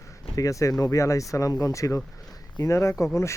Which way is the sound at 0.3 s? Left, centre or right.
Left.